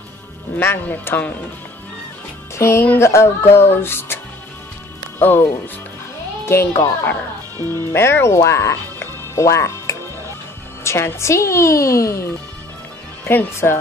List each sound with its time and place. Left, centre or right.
0.6 s speech: left
2.5 s a woman's voice: left
5.2 s a woman's voice: left
13.2 s speech: left